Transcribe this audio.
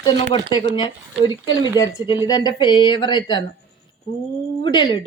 ഒന്നും കൊടുത്തേക്കും ഞാൻ ഒരിക്കലും വിചാരിച്ചിട്ടില്ല. ഇതെന്റെ ഫേവറേറ്റ് ആണ്. കൂടുതൽ.